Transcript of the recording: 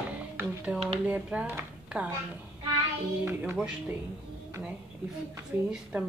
Então ele é pra carne. E eu gostei, né? E fiz também.